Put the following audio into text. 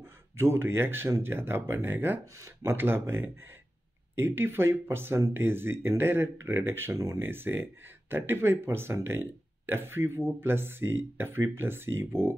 जो रिएक्शन ज़्यादा बनेगा, मतलब है 85% इनडायरेक्ट रिडक्शन होने से 35% FeO plus C Fe plus CO।